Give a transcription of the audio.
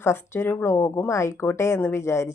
First ഒരു വ്ളോഗും ആയിക്കോട്ടെ എന്ന് വിചാരിച്ചു.